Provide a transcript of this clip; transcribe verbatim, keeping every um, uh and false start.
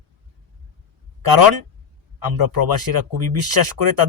কারণ আমরা প্রবাসীরা খুবই বিশ্বাস করে তাদের।